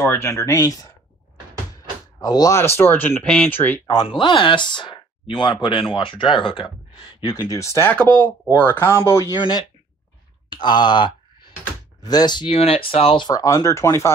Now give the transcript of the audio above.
Storage underneath. A lot of storage in the pantry, unless you want to put in a washer dryer hookup. You can do stackable or a combo unit. This unit sells for under $25.